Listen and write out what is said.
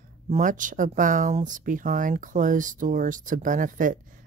Much abounds behind closed doors to benefit